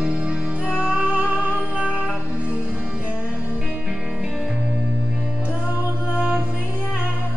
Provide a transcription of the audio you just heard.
Don't love me yet. Don't love me yet.